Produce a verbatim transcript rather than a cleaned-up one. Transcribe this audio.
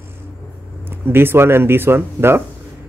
This one and this one, the.